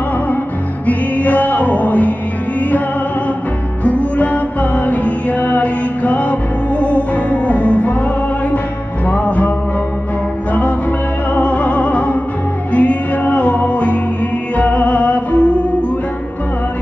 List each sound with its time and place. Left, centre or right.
0.8 s music: left
3.8 s music: left
11.3 s music: left